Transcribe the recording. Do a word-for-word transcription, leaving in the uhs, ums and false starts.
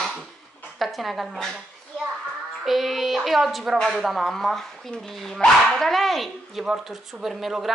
Tattina calmata. E, e oggi però vado da mamma, quindi mangiamo da lei, gli porto il super melograno.